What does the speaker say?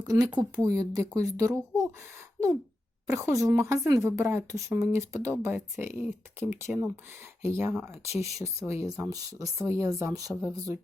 Не купую якусь дорогу. Ну, приходжу в магазин, вибираю те, що мені сподобається, і таким чином я чищу своє замшеве взуття.